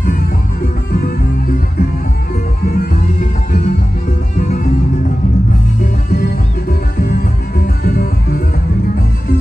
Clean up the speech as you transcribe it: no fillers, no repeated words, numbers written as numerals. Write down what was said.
(no speech)